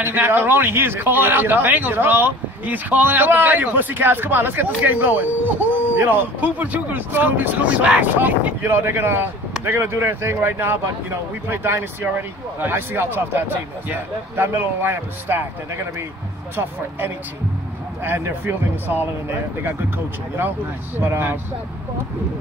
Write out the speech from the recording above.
Macaroni, he is calling out the Bengals, bro. He's calling out the Bengals. Come on, you pussycats. Come on, let's get this game going. You know, Pooper Tucker's Scooby's tough. You know, they're gonna do their thing right now, but you know, we played Dynasty already. Right. I see how tough that team is. Yeah. That middle of the lineup is stacked, and they're gonna be tough for any team. And their fielding is solid, and they got good coaching, you know? Nice. But nice.